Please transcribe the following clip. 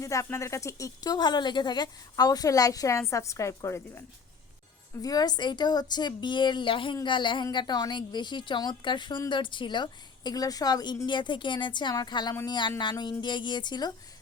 যদি আপনাদের কাছে একটুও ভালো লেগে থাকে, অবশ্যই like, share and subscribe করে দিবেন। ভিউয়ার্স, এইটা হচ্ছে বিয়ের লেহেঙ্গা। লেহেঙ্গাটা অনেক বেশি চমৎকার সুন্দর ছিল। এগুলো সব ইন্ডিয়া থেকে এনেছে আমার খালামণি আর নানু ইন্ডিয়া গিয়েছিল।